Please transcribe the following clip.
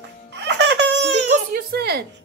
Because you said.